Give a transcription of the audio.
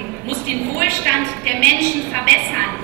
Muss den Wohlstand der Menschen verbessern.